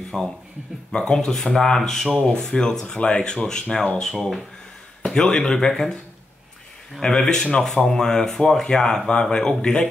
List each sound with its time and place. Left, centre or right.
0.1 s speech: centre
4.1 s speech: centre
7.0 s speech: centre